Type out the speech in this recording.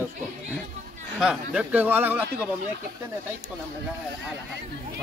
Ha, dekke ngo ala atí ko bomye captain e tight ko nam laga ala.